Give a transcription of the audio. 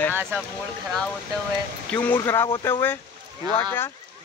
हाँ, सब मूड खराब होते हुए। क्यों मूड खराब होते हुए? हुआ क्या?